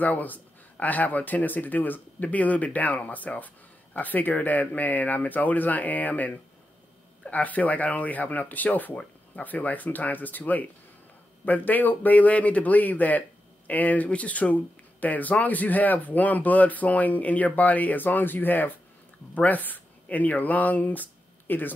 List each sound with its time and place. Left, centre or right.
0.0 s speech: left